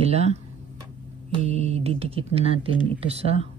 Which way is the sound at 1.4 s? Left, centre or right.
Right.